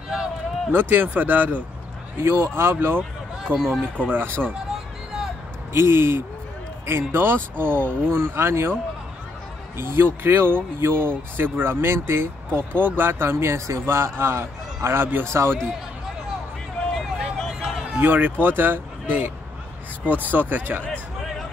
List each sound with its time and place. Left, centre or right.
0.7 s speech: right
2.1 s a man's voice: right
3.5 s speech: centre
4.0 s speech: right
5.7 s speech: right
9.8 s a man's voice: right
15.2 s a man's voice: right
16.9 s a sound: centre
17.9 s speech: right